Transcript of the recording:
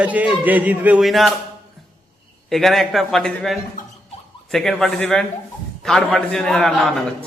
আছে, যে জিতবে উইনার। এখানে একটা participant, second participant, third participant এখানে রান্না বান্না করছে।